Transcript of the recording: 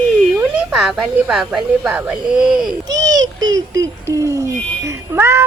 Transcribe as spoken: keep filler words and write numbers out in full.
ওলে বাবালে বাবালে বাবালে, tick tick tick tick মা।